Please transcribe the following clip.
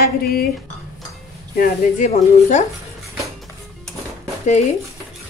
जाग्री यहाँहरूले जे भन्नुहुन्छ त्यही।